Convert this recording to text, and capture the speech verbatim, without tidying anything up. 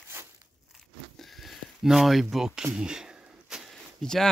No i buki. Widziałem.